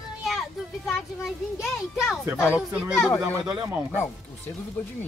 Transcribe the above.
Não ia duvidar de mais ninguém, então. Você falou que você não ia duvidar mais do alemão, cara. Não, você duvidou de mim.